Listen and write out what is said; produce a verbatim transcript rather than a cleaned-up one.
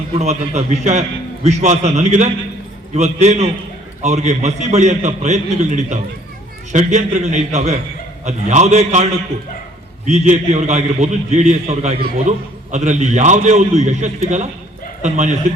ಸಂಪೂರ್ಣವಾದಂತಹ ವಿಷಯ ವಿಶ್ವಾಸ ನನಗಿದೆ. ಇವತ್ತೇನು ಅವ್ರಿಗೆ ಮಸಿ ಬಳಿಯಂತ ಪ್ರಯತ್ನಗಳು ನಡೀತಾವೆ, ಷಡ್ಯಂತ್ರಗಳು ನಡೀತಾವೆ, ಅದು ಯಾವುದೇ ಕಾರಣಕ್ಕೂ ಬಿಜೆಪಿ ಅವ್ರಿಗಾಗಿರ್ಬೋದು, J D S ಅವ್ರಿಗಾಗಿರ್ಬೋದು, ಅದರಲ್ಲಿ ಯಾವುದೇ ಒಂದು ಯಶಸ್ಸಿಗಲ್ಲ. ಸನ್ಮಾನ್ಯ.